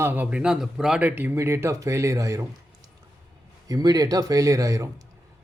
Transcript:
ஆகும் அப்படின்னா, அந்த ப்ராடக்ட் இம்மிடியேட்டாக ஃபெயிலியர் ஆயிரும். இம்மிடியேட்டாக ஃபெயிலியர் ஆயிரும்.